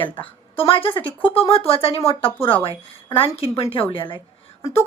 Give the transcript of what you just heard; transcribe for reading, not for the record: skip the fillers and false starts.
तो माझ्यासाठी खूप महत्त्वाचा आणि मोठा पुरावा आहे आणि आणखीन पण ठेवलेला आहे. आणि तू.